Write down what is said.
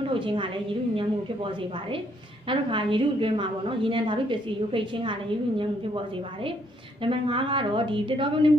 ထုတ်ခြင်းကလည်းရေထုညစ်ညမ်းမှုဖြစ်ပေါ်စေပါတယ်။နောက်တစ်ခါရေထုအတွင်းမှာပေါ့နော်ရေနံဓာတုပစ္စည်းယိုဖိတ်ခြင်းကလည်းရေထုညစ်ညမ်းမှုဖြစ်ပေါ်စေပါတယ်။နံပါတ်5ကတော့ဒီသစ်တောပြုန်းမှု